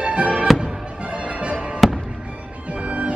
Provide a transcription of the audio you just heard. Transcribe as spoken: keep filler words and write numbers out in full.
(no speech)